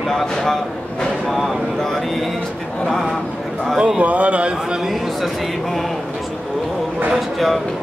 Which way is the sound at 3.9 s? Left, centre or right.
Right.